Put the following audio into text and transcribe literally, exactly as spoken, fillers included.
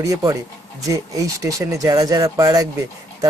ছড়িয়ে পড়ে যে এই স্টেশনে যারা যারা পা রাখবে।